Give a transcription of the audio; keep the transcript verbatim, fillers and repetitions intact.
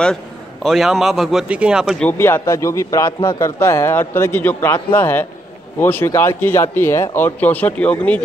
और यहाँ माँ भगवती के यहाँ पर जो भी आता है, जो भी प्रार्थना करता है, हर तरह की जो प्रार्थना है वो स्वीकार की जाती है। और चौंसठ योगिनी।